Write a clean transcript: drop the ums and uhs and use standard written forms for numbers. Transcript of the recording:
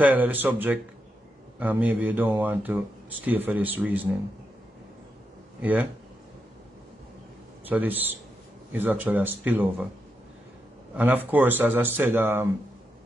Title of the subject, maybe you don't want to stay for this reasoning. Yeah? So this is actually a spillover. And of course, as I said,